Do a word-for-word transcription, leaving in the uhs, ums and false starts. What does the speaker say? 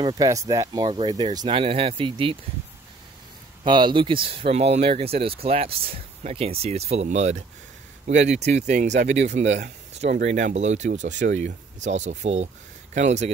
Past that mark right there. It's nine and a half feet deep. Uh, Lucas from All American said it was collapsed. I can't see it. It's full of mud. We gotta do two things. I videoed from the storm drain down below too, which I'll show you. It's also full. Kind of looks like